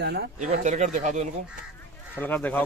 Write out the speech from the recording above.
एक बार चलकर दिखा दो इनको। चलकर दिखाओ।